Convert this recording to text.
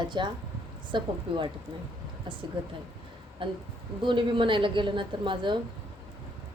सपक बी वाटत नाही, अशी गत आहे. आणि दोन्ही बी म्हणायला गेलं ना तर माझं.